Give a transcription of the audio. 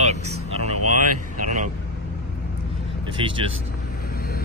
Bugs. I don't know why. I don't know if he's just